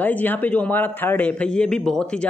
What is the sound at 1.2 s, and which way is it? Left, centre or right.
Speech, centre.